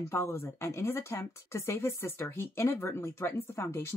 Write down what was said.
And follows it, and in his attempt to save his sister, he inadvertently threatens the foundation.